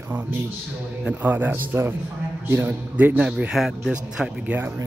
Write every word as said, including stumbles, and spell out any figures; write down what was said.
On me and all that stuff. You know, they never had this type of gathering.